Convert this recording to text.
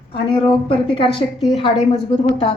आणि रोगप्रतिकारशक्ती, हाडे मजबूत होतात.